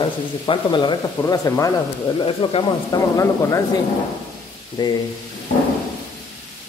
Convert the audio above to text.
Nancy dice, ¿cuánto me la rentas por una semana? Es lo que estamos hablando con Nancy. De.